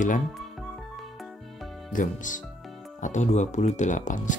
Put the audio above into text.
GEMS atau 28.